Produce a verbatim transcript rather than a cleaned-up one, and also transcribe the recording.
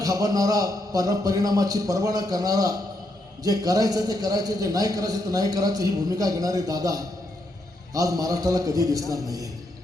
घाबरणारा, पर परिणामाची पर्वा न करणारा, जे करायचं ते करायचं, जे नाही करायचं ते नाही करायचं ही भूमिका घेणारे दादा आज महाराष्ट्राला कधी दिसणार नाही आहे.